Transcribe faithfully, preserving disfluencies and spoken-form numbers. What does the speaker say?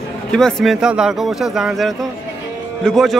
Ки ба симентал даркор бошад, занг занетон. Любой.